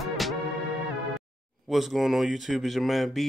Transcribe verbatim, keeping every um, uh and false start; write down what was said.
What's going on YouTube? It's your man B.